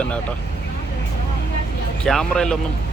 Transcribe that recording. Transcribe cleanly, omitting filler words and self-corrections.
തന്നെ കേട്ടോ. ക്യാമറയിലൊന്നും.